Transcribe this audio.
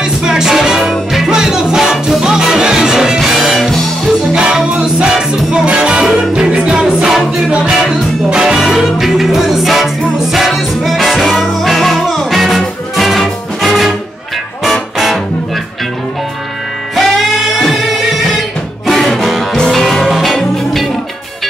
Satisfaction. Play the funk to motivation. There's a guy with a saxophone. He's got a song deep down in his bone. Play the sax for satisfaction. Hey, here we go.